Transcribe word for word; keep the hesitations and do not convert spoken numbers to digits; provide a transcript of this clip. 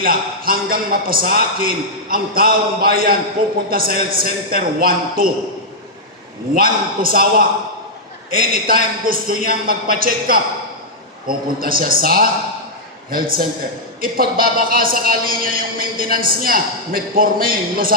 Hanggang mapasakin ang taong bayan pupunta sa health center one two. one to sawa. Anytime gusto niyang magpa-check up, pupunta siya sa health center. Ipagbabaka sakali niya yung maintenance niya, metformin, losartan.